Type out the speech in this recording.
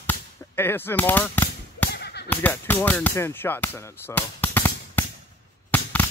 ASMR. It's got 210 shots in it, so.